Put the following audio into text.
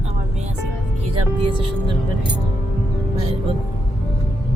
আমার মেয়ে আছে, হিজাব দিয়েছে সুন্দর করে।